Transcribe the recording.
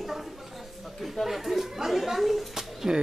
Aquí está la frescura.